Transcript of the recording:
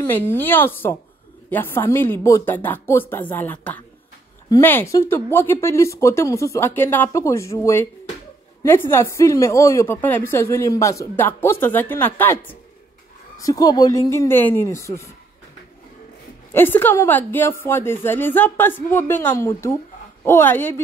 Nyonso ya famille libota, Dacosta azalaka. Mais soki tobwaki mpe lisu kote mosusu, akendaka mpe kojouer neti na film oyo papa na biso azweli mbaso, Dacosta azalaki na kati. Sikoyo bolingi ndenge nini susu? Esika mo baguerre froide ezali, eza mpasi mpo bobenga motu oyo ayebi.